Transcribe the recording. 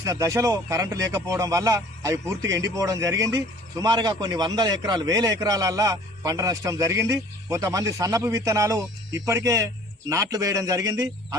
దశలో కరెంటు లేకపోవడం వల్ల అవి పూర్తిగా ఎండిపోవడం జరిగింది. సుమారుగా కొన్ని వందల ఎకరాలు, వేల ఎకరాలల్లా పంట నష్టం జరిగింది. కొంతమంది సన్నపు విత్తనాలు ఇప్పటికే నాట్లు వేయడం జరిగింది.